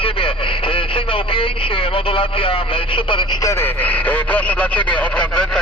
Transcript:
Ciebie. Sygnał 5, modulacja Super 4. Proszę dla Ciebie, Oskar Delta.